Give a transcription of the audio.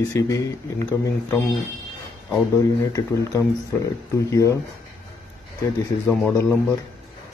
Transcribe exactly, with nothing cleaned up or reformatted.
P C B incoming from outdoor unit, it will come to here. Okay, this is the model number.